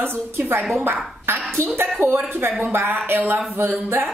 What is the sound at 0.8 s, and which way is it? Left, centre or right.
A woman's voice, right.